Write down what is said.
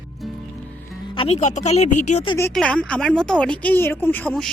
আমি গতকালের ভিডিওতে দেখলাম আমার মতো অনেকেই এরকম সমস্যা।